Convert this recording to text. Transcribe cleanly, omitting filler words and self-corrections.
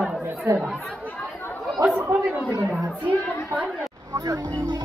Za sve vas. Osim pomenute donacije, kompanija.